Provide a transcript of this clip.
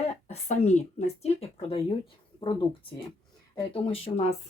Самі настільки продають продукції. Тому що у нас